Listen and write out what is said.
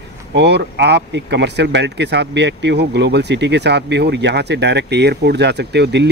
और आप एक कमर्शियल बेल्ट के साथ भी एक्टिव हो, ग्लोबल सिटी के साथ भी हो, और यहाँ से डायरेक्ट एयरपोर्ट जा सकते हो, दिल्ली।